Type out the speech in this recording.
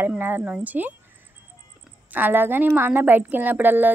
కరీంనగర్ నుంచి. అలాగని మా అన్న బయటికి వెళ్ళినప్పుడల్లా.